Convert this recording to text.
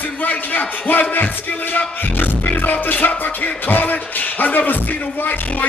Right now, why not skill it up? Just spit it off the top, I can't call it. I never seen a white boy.